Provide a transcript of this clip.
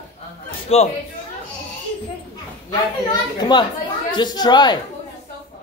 Let's go. Come on, just try.